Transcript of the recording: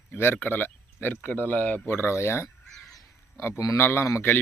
வேர்க்கடலை போடுற வயல். அப்போ முன்னாலெலாம் நம்ம கேள்வி.